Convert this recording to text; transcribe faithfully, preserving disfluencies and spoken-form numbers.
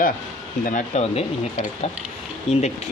இந்த நட்டை வந்து நீங்கள் கரெக்டாக இந்த.